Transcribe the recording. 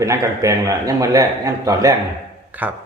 เป็นหนังกลางแปลงล่ะ ยามมื้อแลง ยามตอนแลงน่ะ ครับ